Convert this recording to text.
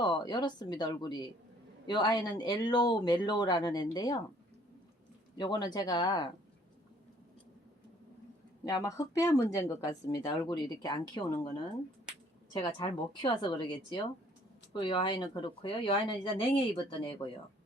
열었습니다. 얼굴이. 요 아이는 엘로우 멜로우라는 애인데요. 요거는 제가 아마 흑배아 문제인 것 같습니다. 얼굴이 이렇게 안 키우는 거는 제가 잘 못 키워서 그러겠지요. 그리고 요 아이는 그렇고요. 요 아이는 이제 냉해 입었던 애고요.